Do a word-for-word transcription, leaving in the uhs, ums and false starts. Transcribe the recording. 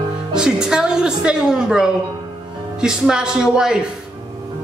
She telling you to stay home, bro. She's smashing your wife.